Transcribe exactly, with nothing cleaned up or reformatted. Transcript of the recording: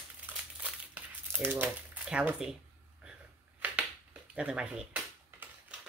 They're a little callousy. Definitely my feet.